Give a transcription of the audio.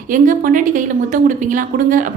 எங்க பொண்டாட்டி கையில் முத்தம் கொடுப்பீங்களா, கொடுங்க.